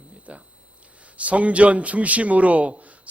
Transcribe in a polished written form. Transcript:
성전 중심으로.